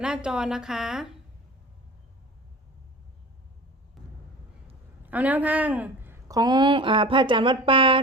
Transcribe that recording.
หน้าจอนะคะ เอาแนวทางของพระอาจารย์วัดป่า